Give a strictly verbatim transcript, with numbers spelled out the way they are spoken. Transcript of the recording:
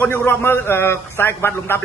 យើងរាប់មើលខ្សែក្រវ៉ាត់លំដាប់។